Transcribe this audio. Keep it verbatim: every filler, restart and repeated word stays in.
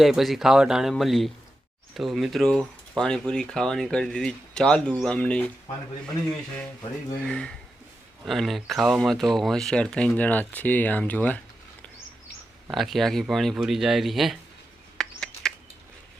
પછી ખાવા ટાણે મળીએ. તો મિત્રો, પાણીપુરી ખાવાની કરી દીધી ચાલુ આમને. પાણીપુરી બની ગઈ છે, ભરી ગઈ. અને ખાવામાં તો હોશિયાર ત્રણ જણા છે. આમ જોવે, આખી આખી પાણીપુરી જાય રહી હે.